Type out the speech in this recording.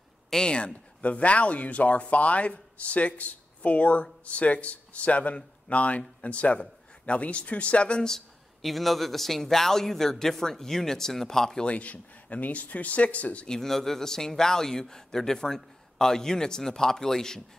And the values are 5, 6, 4, 6, 7, 9, and 7. Now these two sevens, even though they're the same value, they're different units in the population. And these two sixes, even though they're the same value, they're different units in the population.